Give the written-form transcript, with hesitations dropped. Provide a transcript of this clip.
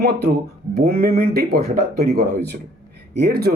শুধুমাত্র বোম্বে মিন্টেই পয়সাটা তৈরি করা হয়েছিল। এর জন্য।